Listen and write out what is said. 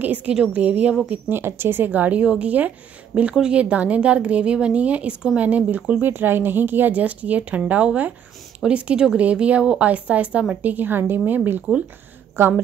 इसकी जो ग्रेवी है वो कितनी अच्छे से गाढ़ी हो गई है। बिल्कुल ये दानेदार ग्रेवी बनी है। इसको मैंने बिल्कुल भी ड्राई नहीं किया, जस्ट ये ठंडा हुआ है और इसकी जो ग्रेवी है वो आहिस्ता आहिस्ता मिट्टी की हांडी में बिल्कुल कम।